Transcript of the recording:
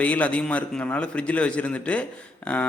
வெயில் அதிகமாக இருக்குங்கிறனால ஃப்ரிட்ஜில் வச்சுருந்துட்டு.